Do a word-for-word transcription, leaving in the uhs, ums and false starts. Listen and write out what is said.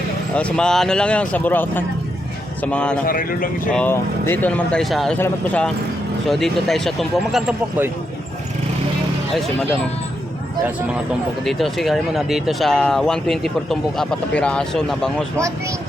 Oh, sa mga ano lang yan, sa Burautan. Sa mga ano. Sa relo lang siya. Oo. Dito naman tayo sa, salamat po sa, so dito tayo sa tumpok. Magkano tumpok, boy? Ay, si madam. Oh. Yan, sa mga tumpok dito. Sige, kaya mo na dito sa one twenty per tumpok, apat na piraso na bangos, no? one twenty.